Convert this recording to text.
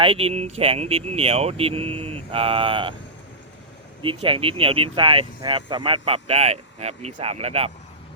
ช้ดินแข็งดินเหนียวดินแข็งดินเหนียวดินทรายนะครับ สามารถปรับได้นะครับมี 3 ระดับ